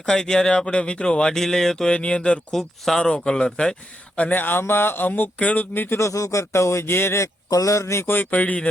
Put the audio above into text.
દેખાય ત્યારે આપણે મિત્રો વાઢી લઈએ તો એની અંદર ખૂબ સારો કલર થાય. અને આમાં અમુક ખેડૂત મિત્રો શું કરતા હોય, જેને કલરની કોઈ પડી નથી.